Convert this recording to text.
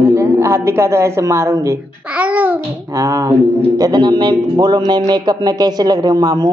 हाथ दिखा दो, ऐसे मारूंगी। मारूंगी। हाँ, कहते ना मैं बोलो मैं मेकअप में कैसे लग रही हूँ मामू।